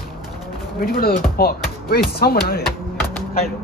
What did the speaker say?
Where'd you go to the park? Wait, someone on it. Kind of.